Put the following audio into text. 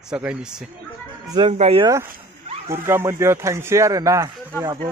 जागायनोसै। जों दायो दुर्गा मन्दिराव थांसै आरो ना। आब'।